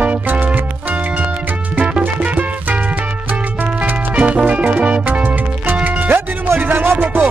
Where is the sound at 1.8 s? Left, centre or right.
Right.